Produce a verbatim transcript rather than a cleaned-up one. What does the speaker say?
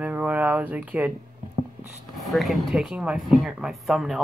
Remember when I was a kid, just freaking taking my finger, my thumbnail.